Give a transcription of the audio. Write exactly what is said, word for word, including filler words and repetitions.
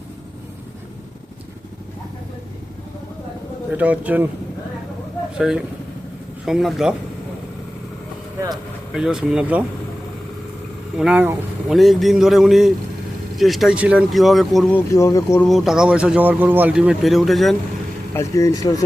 এটা হচ্ছেন সেই সোমনাথ দা, এই যে সোমনাথ দা, ওনার অনেক দিন ধরে উনি চেষ্টাই ছিলেন কীভাবে করব কীভাবে করব, টাকা পয়সা জোগাড় করবো, আলটিমেট পেরে উঠেছেন। আজকে ইনস্টলেশন।